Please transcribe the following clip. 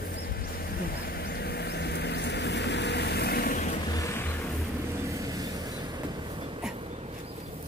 Bira.